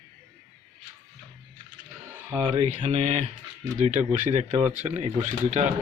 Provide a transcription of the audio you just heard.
আর এইখানে দুইটা ঘষি দেখতে পাচ্ছেন, এই ঘষি দুইটা।